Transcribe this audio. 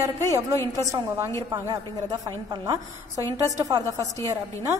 இயருக்கு எவ்வளோ இன்ட்ரெஸ்ட் அவங்க வாங்கியிருப்பாங்க அப்படிங்கிறத ஃபைண்ட் பண்ணலாம். So interest for the first year அப்படின்னா.